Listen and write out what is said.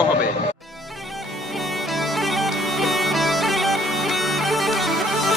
হবে।